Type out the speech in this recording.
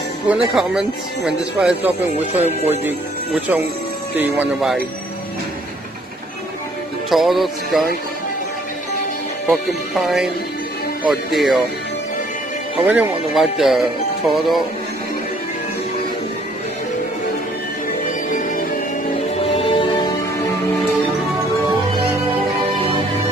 Put in the comments when this ride is open, which one do you want to ride? The Turtle, Skunk, Porcupine, or Deer? I really want to ride the turtle.